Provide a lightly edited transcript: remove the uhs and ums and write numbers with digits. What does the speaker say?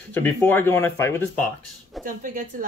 So before I go on a fight with this box, don't forget to